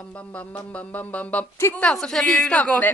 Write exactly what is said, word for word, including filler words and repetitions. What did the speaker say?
Bam, bam, bam, bam, bam, bam, bam. Titta, Sofia Wistam!